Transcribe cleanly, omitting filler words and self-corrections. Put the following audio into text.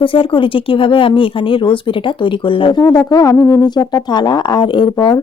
তো শেয়ার করি যে কিভাবে আমি এখানে রোজ পিঠাটা তৈরি করলাম। এখানে দেখো আমি নিয়ে নিয়েছি একটা থালা, আর এরপর